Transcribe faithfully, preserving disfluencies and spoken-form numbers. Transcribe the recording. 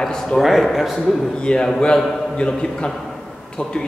Story. Right, absolutely. Yeah, where you know people can talk to.